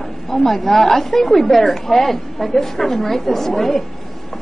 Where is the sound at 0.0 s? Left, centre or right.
Centre.